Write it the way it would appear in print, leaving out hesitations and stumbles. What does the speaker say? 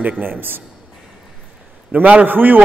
nicknames. No matter who you